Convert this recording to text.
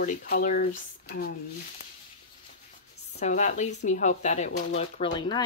Colors. So that leaves me hope that it will look really nice.